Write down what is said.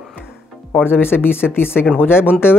और जब इसे 20 से 30 सेकंड हो जाए भुनते हुए।